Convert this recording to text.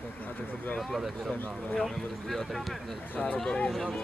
A tak to byla Vyrovnává. Nebo tak.